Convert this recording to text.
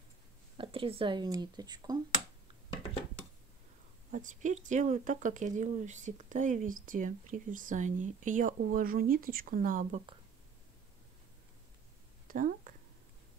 Отрезаю ниточку. А теперь делаю так, как я делаю всегда и везде при вязании. Я увожу ниточку на бок. Так.